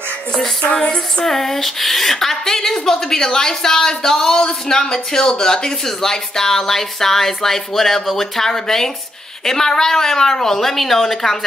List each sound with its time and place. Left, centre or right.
0.3 s music: centre
0.7 s female singing: centre